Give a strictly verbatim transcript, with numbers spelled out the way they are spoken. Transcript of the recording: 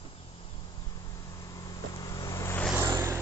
(no speech)